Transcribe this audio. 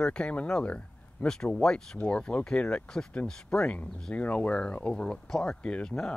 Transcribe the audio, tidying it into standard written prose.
There came another, Mr. White's Wharf, located at Clifton Springs. You know where Overlook Park is now.